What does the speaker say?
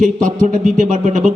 সেই তথ্যটা দিতে পারবেন এবং।